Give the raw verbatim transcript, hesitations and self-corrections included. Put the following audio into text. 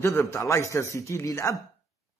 المدرب تاع لايستر سيتي اللي لعب.